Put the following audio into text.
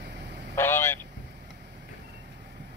Veramente.